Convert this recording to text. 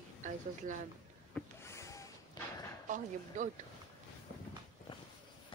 I am not.